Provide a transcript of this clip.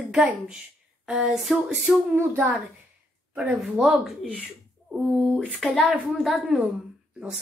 Games. Se eu mudar para vlogs, se calhar vou mudar de nome. Não sei.